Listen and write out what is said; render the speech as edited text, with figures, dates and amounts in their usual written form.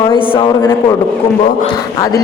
Voice over ഇങ്ങനെ കൊടുക്കുമ്പോൾ അതിൽ.